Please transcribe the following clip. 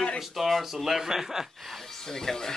Superstar, celebrity. In the camera.